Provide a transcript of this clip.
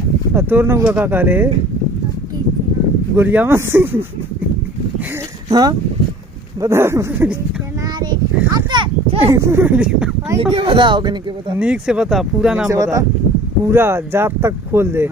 और तोर नौआ का कहले? गोलिया मत। हाँ बता। निके बता, ओके निके बता। नीक से बता, पूरा नाम बता, पूरा जात तक खोल दे।